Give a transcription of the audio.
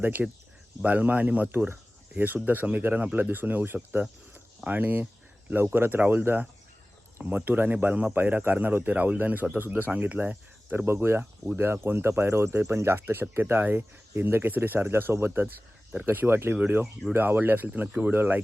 कदाचित बालमा आणि मथुर हे सुद्धा समीकरण आपल्याला दिसून येऊ शकतं. आणि लवकरच राहुलदा मथुर आणि बालमा पायरा करणार होते, राहुलदानी स्वतःसुद्धा सांगितलं आहे. तर बघूया उद्या कोणता पायरा होतो आहे, पण जास्त शक्यता आहे हिंदकेसरी सर्जासोबतच. तर कशी वाटली व्हिडिओ? व्हिडिओ आवडले असेल तर नक्की व्हिडिओ लाईक.